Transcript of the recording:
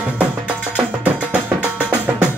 (no speech)